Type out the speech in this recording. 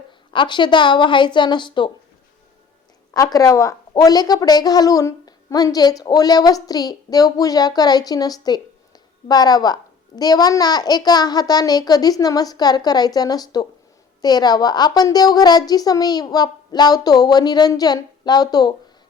अक्षदा वाहायचा नसतो. 11वा, ओले कपडे घालून म्हणजेच ओल्या वस्त्री देवपूजा करायची नसते. 12वा, देवांना एका हाताने कधीच नमस्कार करायचा नसतो. 13वा, आपण देवघरात जी समई लावतो व निरंजन लावतो.